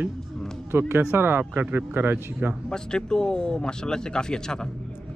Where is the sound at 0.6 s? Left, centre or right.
Right.